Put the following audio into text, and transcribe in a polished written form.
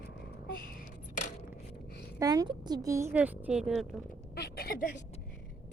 Ben de kediyi gösteriyordum. Arkadaşlar.